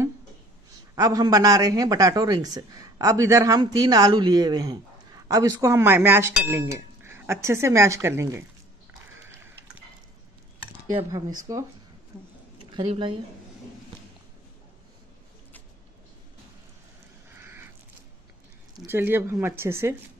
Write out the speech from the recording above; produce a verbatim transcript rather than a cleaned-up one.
अब हम बना रहे हैं बटाटो रिंग्स। अब इधर हम तीन आलू लिए हुए हैं। अब इसको हम मैश कर लेंगे, अच्छे से मैश कर लेंगे। अब हम इसको करीब लाइए। चलिए अब हम अच्छे से।